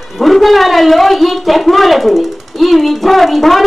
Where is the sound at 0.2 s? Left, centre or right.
Centre.